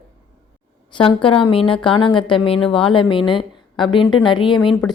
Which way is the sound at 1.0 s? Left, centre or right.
Left.